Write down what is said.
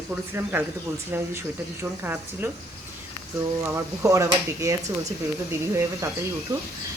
পড়েছিলাম, কালকে তো বলছিলাম যে শরীরটা ভীষণ খারাপ ছিল, তো আমার বর আবার ডেকে যাচ্ছে, বলছে বেরোতে দেরি হয়ে যাবে, তাড়াতাড়ি ওঠো।